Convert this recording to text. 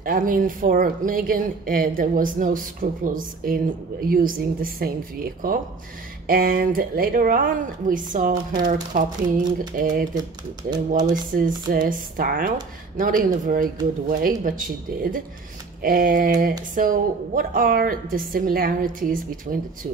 I mean, for Meghan, there was no scruples in using the same vehicle. And later on, we saw her copying the Wallis's style, not in a very good way, but she did. So what are the similarities between the two?